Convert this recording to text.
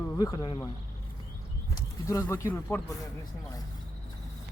Виходу немає. Піду розблокирую порт, бо не знімає.